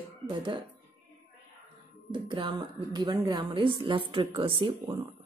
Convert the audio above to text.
Whether the given grammar is left recursive or not.